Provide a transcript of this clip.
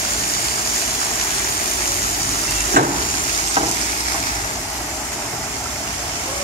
(no speech)